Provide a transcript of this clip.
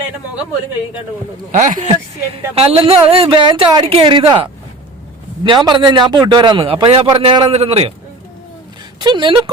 എന്റെ മുഖം പോലും കഴുകിക്കാണ്ട് കൊണ്ടുവന്നു. അല്ലെന്ന്, അത് വേഗം ചാടി കേറിയതാ. ഞാൻ പറഞ്ഞ ഞാൻ പോയിട്ട് വരാന്ന്. അപ്പൊ ഞാൻ പറഞ്ഞ എന്നിട്ടെന്നറിയോ? നിനക്ക്.